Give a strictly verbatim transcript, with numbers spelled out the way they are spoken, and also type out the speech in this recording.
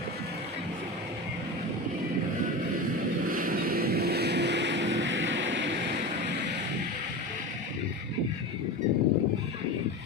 (no speech)